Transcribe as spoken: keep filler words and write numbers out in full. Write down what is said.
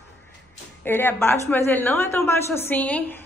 Ele é baixo, mas ele não é tão baixo assim, hein?